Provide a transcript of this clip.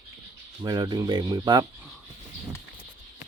เมื่อเราดึงเบรกมือปั๊บ